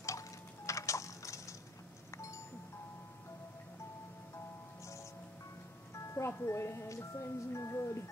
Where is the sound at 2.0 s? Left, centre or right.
Left.